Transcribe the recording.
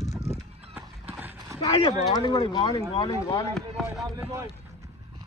Bowling bowling bowling bowling.